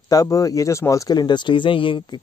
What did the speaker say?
तब ये जो small scale industries हैं ये